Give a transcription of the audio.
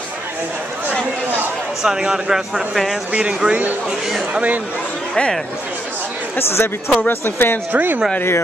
Signing autographs for the fans, meet and greet. I mean, man, this is every pro wrestling fan's dream right here.